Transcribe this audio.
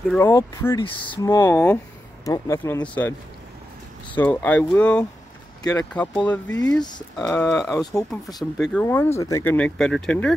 They're all pretty small. Oh, nothing on this side. So I will get a couple of these. I was hoping for some bigger ones. I think I'd make better tinder.